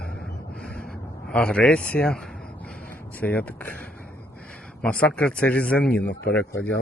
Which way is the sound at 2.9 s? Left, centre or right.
Left.